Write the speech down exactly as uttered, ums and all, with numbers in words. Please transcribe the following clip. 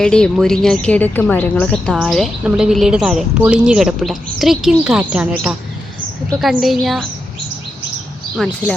മുരിങ്ങാക്കയുടെ ഒക്കെ മരങ്ങളൊക്കെ താഴെ, നമ്മുടെ വില്ലയുടെ താഴെ പൊളിഞ്ഞ് കിടപ്പുണ്ട്. അത്രയ്ക്കും കാറ്റാണ് കേട്ടോ. ഇപ്പോൾ കണ്ടു കഴിഞ്ഞാൽ മനസ്സിലാവും.